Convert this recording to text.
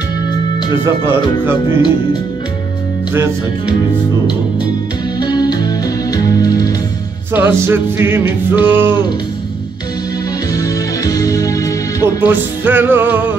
Δεν θα πάρω χαπί, δεν θα κοιμηθώ. Θα σε θυμηθώ όπως θέλω.